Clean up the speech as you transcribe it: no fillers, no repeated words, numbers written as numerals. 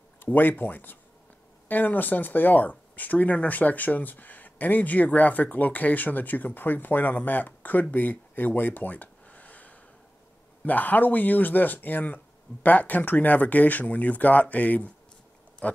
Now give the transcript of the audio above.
Waypoints. And in a sense they are. Street intersections, any geographic location that you can pinpoint on a map could be a waypoint. Now, how do we use this in backcountry navigation when you've got a